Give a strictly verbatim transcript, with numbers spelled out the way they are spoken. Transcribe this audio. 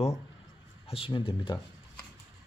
하시면 됩니다.